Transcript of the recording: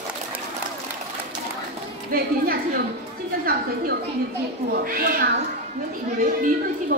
Về phía nhà trường, xin trân trọng giới thiệu sự hiện diện của cô giáo Nguyễn Thị Huế, bí thư chi bộ.